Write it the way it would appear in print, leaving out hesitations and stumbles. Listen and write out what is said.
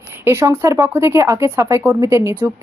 এই সংস্থার পক্ষ থেকে আগে সাফাই কর্মীদের নিযুক্তি।